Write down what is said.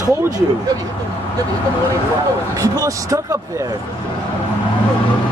Told you. People are stuck up there.